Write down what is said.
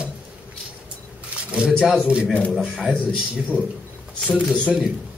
我的家族里面，我的孩子、媳妇、孙子、孙女。